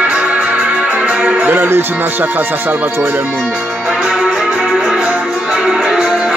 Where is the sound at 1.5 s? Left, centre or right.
Right.